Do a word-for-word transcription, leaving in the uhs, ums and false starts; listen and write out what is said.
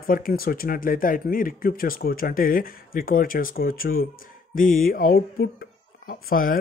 Workings వచ్చినట్లయితే వాటిని రిక్యూప్ చేసుకోవచ్చు, అంటే రికవర్ చేసుకోవచ్చు. The output for.